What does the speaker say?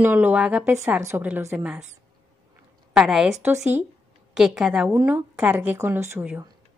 No lo haga pesar sobre los demás. Para esto sí, que cada uno cargue con lo suyo.